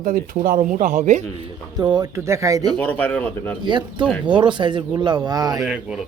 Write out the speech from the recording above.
তাদের ঠোঁট আরো মোটা হবে। তো একটু দেখাই দিই। বড় পায়রার মধ্যে না আর কি। এত বড় সাইজের গোল্লা ভাই। অনেক বড়।